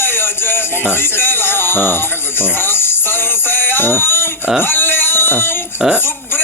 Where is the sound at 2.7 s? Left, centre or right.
Left.